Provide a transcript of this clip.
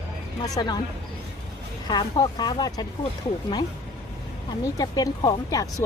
มาสนอน ถามพ่อค้าว่าฉันพูดถูกไหม อันนี้จะเป็นของจากสวน